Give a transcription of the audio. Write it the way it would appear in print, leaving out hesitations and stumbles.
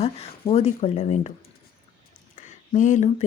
ஓதிக்கொள்ள வேண்டும். மேலும்.